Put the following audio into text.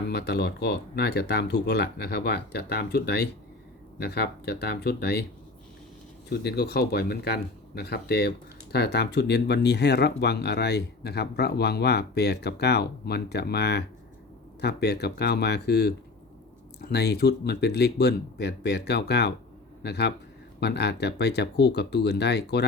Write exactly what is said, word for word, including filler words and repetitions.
มาตลอดก็น่าจะตามถูกแล้วล่ะนะครับ ว่าจะตามชุดไหน นะครับ จะตามชุดไหน ชุดเน้นก็เข้าบ่อยเหมือนกันนะครับ แต่ถ้าตามชุดเน้นวันนี้ให้ระวังอะไรนะครับ ระวังว่า แปด กับ เก้า มันจะมา ถ้า แปด กับ เก้า มาคือ ในชุดมันเป็นเลขเบิ้ลแปด แปด เก้า เก้า นะครับ มันอาจจะไปจับคู่กับตัวอื่นได้ก็ได้